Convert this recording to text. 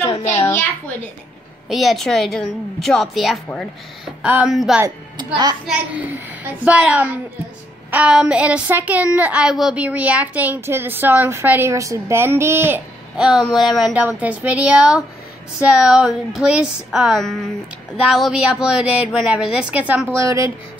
Don't know. The F word in it. But yeah, true, it doesn't drop the F word. But in a second, I will be reacting to the song Freddy vs. Bendy, whenever I'm done with this video. So please, that will be uploaded whenever this gets uploaded.